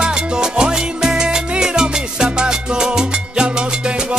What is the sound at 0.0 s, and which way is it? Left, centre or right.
Salsa music, centre.